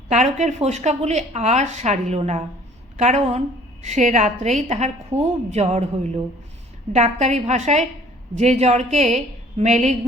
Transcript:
তারকের ফোসকাগুলি আর সারিল না, কারণ সে রাত্রেই তাহার খুব জ্বর হইল। ডাক্তারি ভাষায় যে জ্বরকে।